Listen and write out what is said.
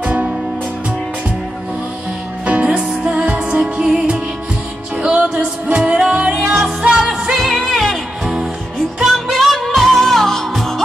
No estás aquí, yo te esperaré hasta el fin. En cambio no.